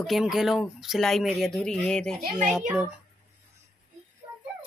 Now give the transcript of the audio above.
Game खेलो, सिलाई मेरी अधूरी है, देखिए आप लोग।